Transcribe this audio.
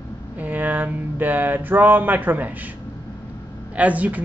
And draw micromesh. As you can